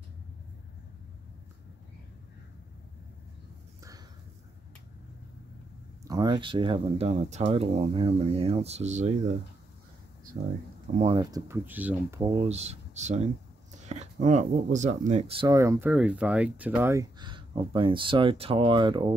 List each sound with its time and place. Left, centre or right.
6.0 s speech: centre
11.0 s speech: right
12.3 s speech: right